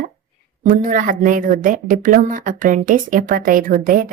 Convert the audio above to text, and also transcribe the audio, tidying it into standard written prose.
315 ಹುದ್ದೆ, diploma apprentice 75 ಹುದ್ದೆ ಇದೆ.